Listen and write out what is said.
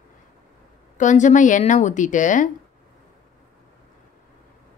கொஞ்சமாக எண்ணெய் ஊற்றிட்டு.